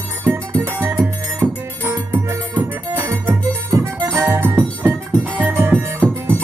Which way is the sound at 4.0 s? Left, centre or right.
Right.